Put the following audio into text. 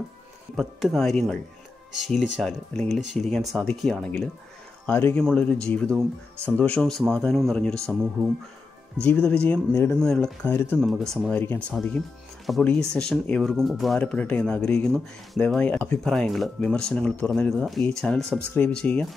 10 കാര്യങ്ങൾ ശീലിച്ചാൽ അല്ലെങ്കിൽ ശീലിക്കാൻ സാധിക്കുകയാണെങ്കിൽ ആരോഗ്യമുള്ളൊരു ജീവിതവും സന്തോഷവും സമാധാനവും നിറഞ്ഞൊരു സമൂഹവും ജീവിത വിജയം നേടുന്നതിനുള്ള കരുത്തും നമുക്ക് സമാഹരിക്കാൻ സാധിക്കും. അപ്പോൾ ഈ സെഷൻ ഏവർക്കും ഉപകാരപ്പെടട്ടെ എന്ന് ആഗ്രഹിക്കുന്നു. ദയവായി അഭിപ്രായങ്ങൾ, വിമർശനങ്ങൾ തുറന്നെഴുതുക. ഈ ചാനൽ സബ്സ്ക്രൈബ് ചെയ്യുക.